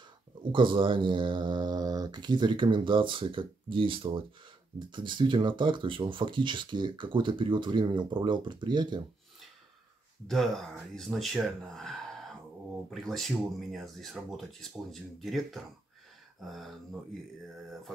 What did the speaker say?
Указания, какие-то рекомендации, как действовать. Это действительно так? То есть он фактически какой-то период времени управлял предприятием? Да, изначально пригласил он меня здесь работать исполнительным директором, но и